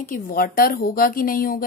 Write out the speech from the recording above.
कि वाटर होगा कि नहीं होगा।